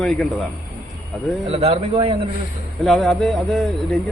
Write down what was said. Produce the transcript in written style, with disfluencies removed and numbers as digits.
തീരുമാനിക്കേണ്ടതാണ്. അത് അല്ല, ധാർമ്മികമായി അങ്ങനെ ഒരു അല്ല, അത് രഞ്ജിത്ത്.